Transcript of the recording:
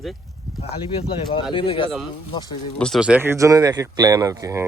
আলি পেঁয়াজ লাগাই, পেঁপে গাছ নষ্ট হয়ে যাবে। বুঝতে পারছি, এক একজনের এক এক প্ল্যান আর কি। হ্যাঁ।